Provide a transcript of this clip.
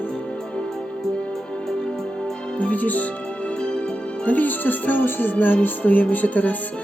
No widzisz, co stało się z nami, snujemy się teraz.